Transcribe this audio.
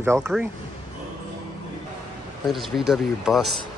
Valkyrie. Look at this VW bus.